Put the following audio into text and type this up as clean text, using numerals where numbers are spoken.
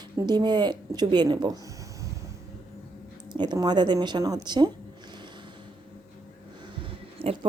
ডিমে চুবিয়ে নেব। এই তো ময়দা দিয়ে মেশানো হচ্ছে। এরপর।